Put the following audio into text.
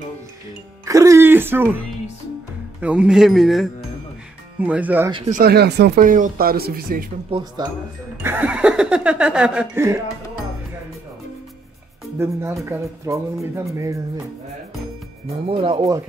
Cristo! É um meme, né? É, mano. Mas eu acho que essa reação foi otária o suficiente pra me postar. Deu nada, o cara trola no meio da merda, né, velho? É. Na moral, ô,